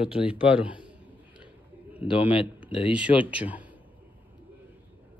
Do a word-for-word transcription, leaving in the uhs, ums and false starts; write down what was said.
Otro disparo. Domet de dieciocho.